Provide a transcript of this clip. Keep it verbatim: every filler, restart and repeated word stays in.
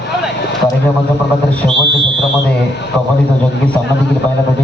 कार्यक्रमाच्या पण मात्र शेवटच्या सत्रामध्ये कबड्डीचा जंगी सामना देखील पाहायला भेटेल.